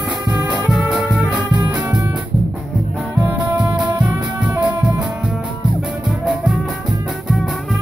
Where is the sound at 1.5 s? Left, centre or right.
Right.